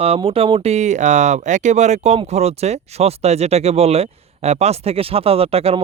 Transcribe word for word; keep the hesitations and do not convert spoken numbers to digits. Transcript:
মোটামুটি একেবারে কম খরচে, সস্তায় যেটাকে বলে, পাঁচ থেকে সাত হাজার টাকার।